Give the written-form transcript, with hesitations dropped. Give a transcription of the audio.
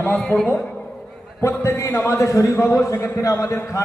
নামাজ পড়বো, প্রত্যেকেই নামাজে শরীক হবো। সেক্ষেত্রে আমাদের।